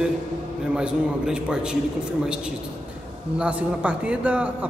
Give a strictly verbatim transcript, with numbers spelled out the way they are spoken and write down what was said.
Né, mais uma grande partida e confirmar esse título. Na segunda partida, a